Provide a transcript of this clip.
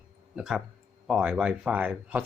นะครับ ปล่อย Wi-Fi.